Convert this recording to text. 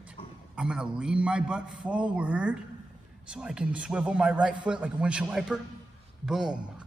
I'm gonna lean my butt forward so I can swivel my right foot like a windshield wiper. Boom.